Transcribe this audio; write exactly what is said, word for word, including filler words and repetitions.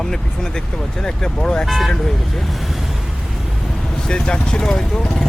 সামনে পিছনে দেখতে পাচ্ছেন একটা বড় অ্যাক্সিডেন্ট হয়ে গেছে। সে যাচ্ছিল হয়তো।